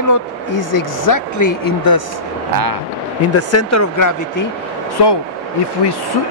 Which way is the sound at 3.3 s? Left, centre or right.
Left.